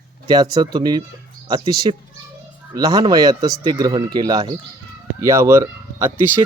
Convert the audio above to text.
त्याचं तुम्ही अतिशय लहान वयातच ते ग्रहण केलं आहे. यावर अतिशय.